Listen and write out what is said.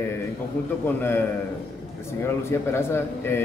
En conjunto con la señora Lucía Peraza,